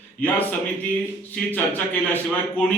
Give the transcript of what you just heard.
या समितीशी चर्चा केल्याशिवाय कोणी.